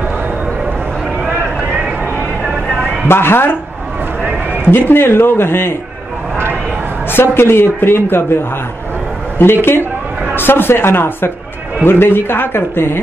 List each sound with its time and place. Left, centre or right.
3.1 s speech: left
4.6 s speech: left
7.1 s speech: left
9.4 s speech: left